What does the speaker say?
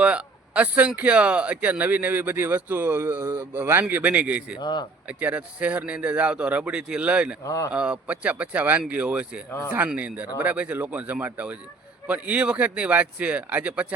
અસંખ્ય અત્યારે નવી નવી બધી વસ્તુ વાનગી બની ગઈ છે. અત્યારે શહેરની અંદર જાઓ તો રબડીથી લઈને પચ્ચા પચ્ચા વાનગીઓ હોય છે જાનની અંદર, બરાબર છે, લોકોને જમાડતા હોય છે. પણ એ વખતની વાત છે, આજે 50.